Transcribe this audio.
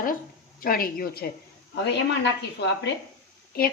સરસ ચડી ગયો છે. હવે એમાં નાખીશું આપણે એક.